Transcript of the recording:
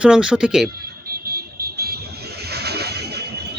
অংশ থেকে।